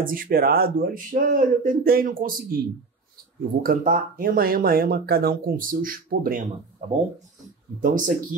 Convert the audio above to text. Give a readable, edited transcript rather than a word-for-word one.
Desesperado, Alexandre, eu tentei, não consegui. Eu vou cantar ema, ema, ema, cada um com seus problemas, tá bom? Então isso aqui.